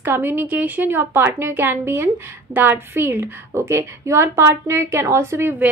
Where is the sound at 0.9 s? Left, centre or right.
Right.